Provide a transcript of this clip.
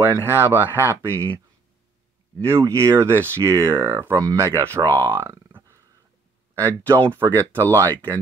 And have a happy new year this year from Megatron. And don't forget to like and